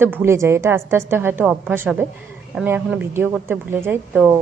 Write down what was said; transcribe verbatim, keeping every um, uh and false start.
ভুলে যাই, এটা আস্তে আস্তে হয়তো অভ্যাস হবে। আমি এখনও ভিডিও করতে ভুলে যাই তো।